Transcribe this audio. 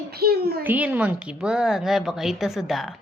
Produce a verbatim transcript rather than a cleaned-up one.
तीन मंकी. बघ, हे बघा इथं सुद्धा.